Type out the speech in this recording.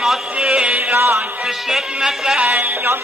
O seyran, kış etmesen.